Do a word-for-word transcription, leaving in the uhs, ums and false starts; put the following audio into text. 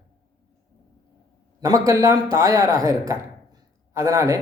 நமக்கெல்லாம் தாயாராக இருக்கார். அதனாலே.